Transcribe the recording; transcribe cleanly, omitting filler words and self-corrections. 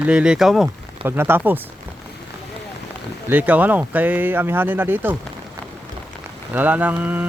Lilikaw mo pag natapos. Likaw ano, kay amihanin na dito. Wala nang.